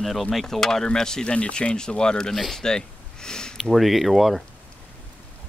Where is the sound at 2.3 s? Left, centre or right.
Centre.